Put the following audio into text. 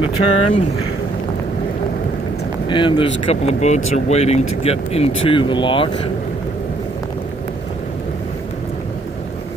The turn, and there's a couple of boats are waiting to get into the lock.